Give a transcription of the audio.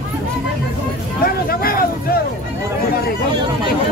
¡Dale esa hueva, dulcero!